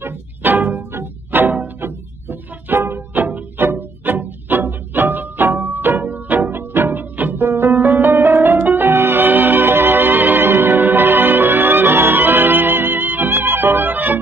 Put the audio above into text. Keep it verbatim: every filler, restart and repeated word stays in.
(no speech)